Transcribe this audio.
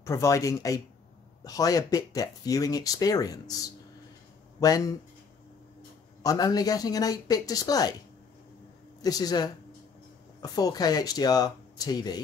Providing a higher bit depth viewing experience when I'm only getting an 8-bit display. This is a 4K HDR TV.